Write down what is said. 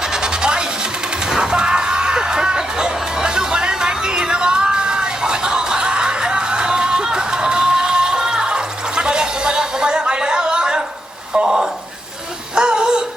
ไป ไป แล้วทุกคนได้ไหมกินแล้วบอย ไปยังไปยังไปยัง ไปแล้วเหรอ ไปยังอ๋อ